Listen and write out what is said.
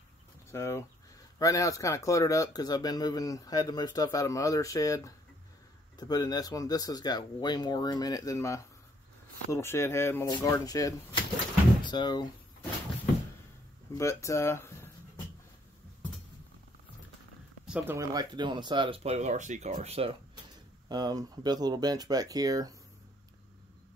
So right now it's kind of cluttered up because I've been moving, had to move stuff out of my other shed to put in this one. This has got way more room in it than my little shed had, my little garden shed. So, but something we like to do on the side is play with RC cars. So I built a little bench back here.